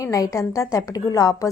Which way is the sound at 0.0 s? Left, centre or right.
Centre.